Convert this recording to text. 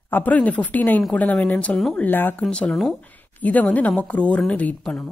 அப்புறம் இந்த 59 கூட நம்ம என்னன்னு சொல்லணும்? லேக்குன்னு சொல்லணும். இதை வந்து நம்ம க்ரோர்னு ரீட் பண்ணணும்.